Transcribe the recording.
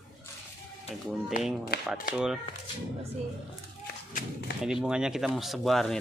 Pakai gunting, pakai pacul. Jadi bunganya kita mau sebar nih.